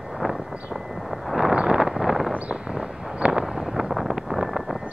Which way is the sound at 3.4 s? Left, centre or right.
Centre.